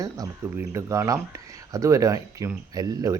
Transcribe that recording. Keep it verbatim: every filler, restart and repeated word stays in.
നമുക്ക് വീണ്ടും കാണാം. അതുവരേക്കും എല്ലാവരും.